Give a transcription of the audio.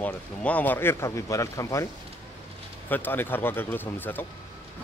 ማለት ነው። ሙአማር Air Cargo ይባላል company። ፈጣን የካርጎ አገልግሎት ነው የምንሰጠው።